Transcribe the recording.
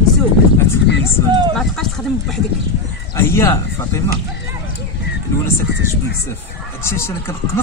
نسوك. تونسوني. ما تبقاش تخدم بوحدك. هي فاطمة الوناسه كتعجبني بزاف، هادشي علاش أنا كنقنط.